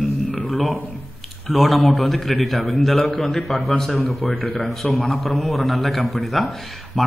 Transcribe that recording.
Loan amount வந்து credit ஆகும். இந்த அளவுக்கு வந்து இப்போ அட்வான்ஸாக இவங்க போயிட்டு இருக்கிறாங்க. ஸோ மணப்புறமும் ஒரு நல்ல கம்பெனி தான்.